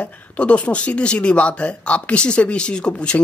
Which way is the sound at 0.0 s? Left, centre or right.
Left.